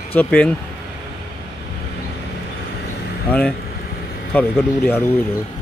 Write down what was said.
这边，按呢，较袂阁愈掠愈彼落。